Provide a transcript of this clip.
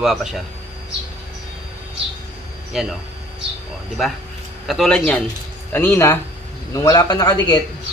Pa siya. Yan o. O, di ba? Katulad niyan, kanina, nung wala pa nakadikit,